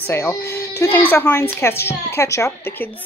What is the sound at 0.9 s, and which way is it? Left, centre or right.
Speech, left.